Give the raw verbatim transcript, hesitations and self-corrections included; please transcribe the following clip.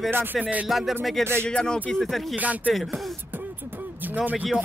En el under me quedé, yo ya no quise ser gigante. No me guío.